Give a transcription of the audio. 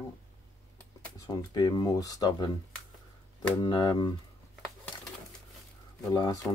This one's being more stubborn than the last one.